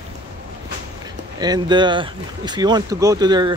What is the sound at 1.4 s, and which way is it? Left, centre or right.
Speech, centre.